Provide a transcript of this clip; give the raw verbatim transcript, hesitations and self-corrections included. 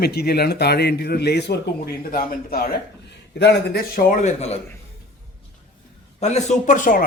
മെറ്റീരിയലാണ്. താഴെ interior lace വർക്കും കൂടിയുണ്ട് ദാമന്റെ താഴെ. ഇതാണ് ഇതിന്റെ ഷോൾ വരുന്നത്. നല്ല സൂപ്പർ ഷോളാണ്.